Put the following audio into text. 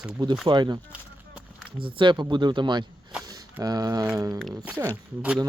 Буде файно. Зацепи буде мати. Все, буде.